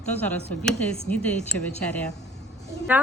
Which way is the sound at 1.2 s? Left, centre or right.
Centre.